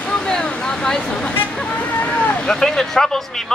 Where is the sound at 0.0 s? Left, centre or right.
Centre.